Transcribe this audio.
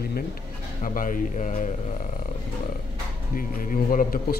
Element by the removal of the post.